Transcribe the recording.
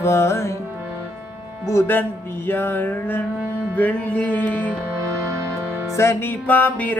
புதன் வியாழன் வெள்ளி சனி பாம்பிர.